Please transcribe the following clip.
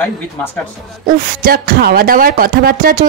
With mustard sauce. উফ, যা খাওয়া দাওয়ার কথাবার্তা।